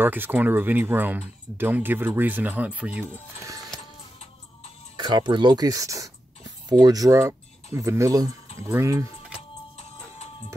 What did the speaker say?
Darkest corner of any realm. Don't give it a reason to hunt for you. Copper Locust, 4-drop, vanilla, green.